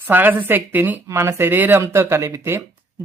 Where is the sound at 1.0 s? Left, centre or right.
Right.